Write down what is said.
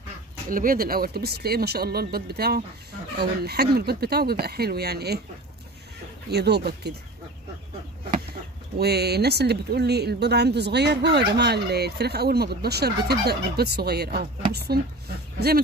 اللي بيض الأول تبص تلاقيه ما شاء الله البيض بتاعه أو الحجم البيض بتاعه بيبقى حلو، يعني إيه يا دوبك كده. والناس اللي بتقول لي البيض عنده صغير، هو يا جماعة الفراخ أول ما بتبشر بتبدا بالبيض صغير اهو. بصوا زي ما.